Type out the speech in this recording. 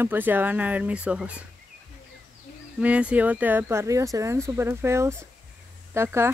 Pues ya van a ver mis ojos. Miren, si yo volteo para arriba se ven súper feos. Está acá.